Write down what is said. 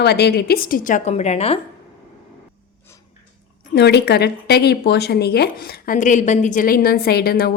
ಅದೇ ರೀತಿ ಸ್ಟಿಚ್ ಹಾಕೊಂಡ್ಬಿಡೋಣ. ನೋಡಿ, ಕರೆಕ್ಟಾಗಿ ಈ ಪೋರ್ಷನಿಗೆ, ಅಂದರೆ ಇಲ್ಲಿ ಬಂದಿದ್ದೆಲ್ಲ ಇನ್ನೊಂದು ಸೈಡ್ ನಾವು.